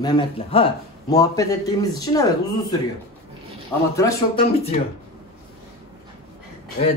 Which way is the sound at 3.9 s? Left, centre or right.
Centre.